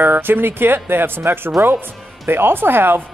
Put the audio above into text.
Chimney kit. They have some extra ropes. They also have